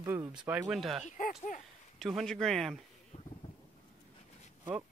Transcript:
Boobs by Winda. 200 gram. Oh.